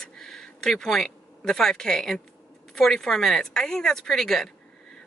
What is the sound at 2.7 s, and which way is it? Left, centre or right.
A woman's voice, centre.